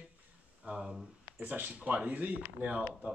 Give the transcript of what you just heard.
It's actually quite easy. Now, the